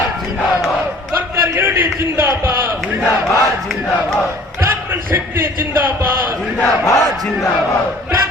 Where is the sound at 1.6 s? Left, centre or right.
Right.